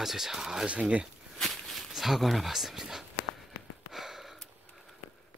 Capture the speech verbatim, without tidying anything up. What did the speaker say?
아주 잘생긴 사과 하나 봤습니다.